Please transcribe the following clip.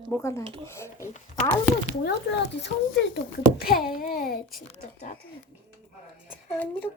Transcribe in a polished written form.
뭐가 나? 마음을 보여줘야지. 성질도 급해. 진짜 짜증나. 전 이렇게.